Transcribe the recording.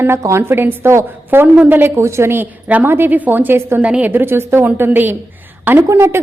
అన్న కాన్ఫిడెన్స్ తో ఫోన్ ముందలే కూర్చొని రమాదేవి ఫోన్ చేస్తుందని ఎదురు చూస్తూ ఉంటుంది. అనుకున్నట్టు.